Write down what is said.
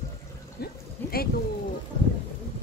えっと。